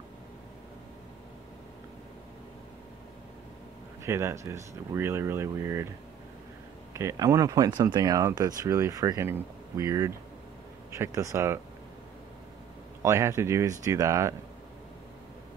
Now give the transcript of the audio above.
Okay, that is really, really weird. Okay, I want to point something out that's really freaking weird. Check this out. All I have to do is do that.